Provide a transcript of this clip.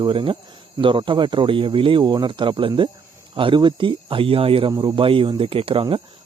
வருங்க. இந்த ரொட்டவேட்டருடைய விலை ஓனர் தரப்புலேருந்து 65,000 ரூபாய் வந்து கேட்குறாங்க.